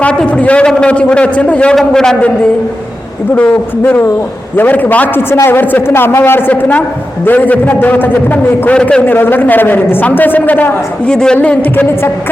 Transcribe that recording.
పాటు ఇప్పుడు యోగంలోకి కూడా వచ్చిండ్రు, యోగం కూడా అందింది. ఇప్పుడు మీరు ఎవరికి వాక్ ఇచ్చినా, ఎవరు చెప్పినా, అమ్మవారు చెప్పినా, దేవి చెప్పినా, దేవత చెప్పినా మీ కోరిక ఇన్ని రోజులకు నెరవేరింది. సంతోషం కదా. ఇది వెళ్ళి ఇంటికి వెళ్ళి చక్కగా.